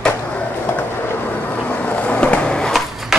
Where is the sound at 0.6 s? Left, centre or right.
Left; by 2.7 s centre.